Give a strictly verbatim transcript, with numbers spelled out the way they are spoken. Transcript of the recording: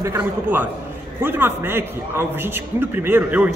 Que era muito popular. Contra o Mathmech, a gente indo primeiro, eu.